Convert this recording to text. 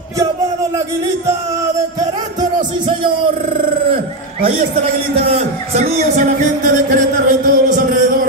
Llamado la Aguilita de Querétaro, sí señor. Ahí está la Aguilita. Saludos a la gente de Querétaro y todos los alrededores.